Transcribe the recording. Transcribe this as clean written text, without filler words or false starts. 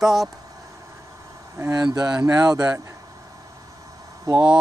Stop. And now that long